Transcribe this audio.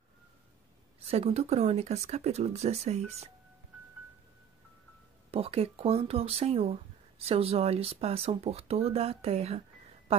Segundo Crônicas, capítulo 16. Porque quanto ao Senhor, seus olhos passam por toda a terra, para